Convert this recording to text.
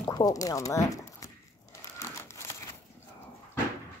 Quote me on that.